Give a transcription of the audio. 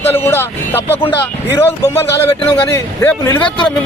కూడా తప్పకుండా ఈ రోజు బొమ్మలు కాలబెట్టినాం కానీ రేపు నిలువెత్తున.